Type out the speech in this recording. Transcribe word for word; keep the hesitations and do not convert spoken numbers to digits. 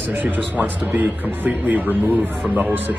And she just wants to be completely removed from the whole situation.